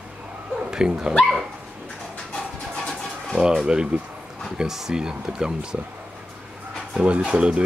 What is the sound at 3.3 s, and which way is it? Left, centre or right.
Speech, centre.